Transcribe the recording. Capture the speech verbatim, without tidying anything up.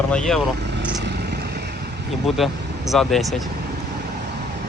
На євро і буде за десять.